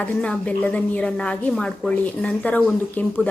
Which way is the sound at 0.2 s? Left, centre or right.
Left.